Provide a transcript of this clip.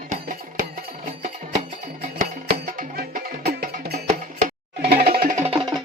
(no speech)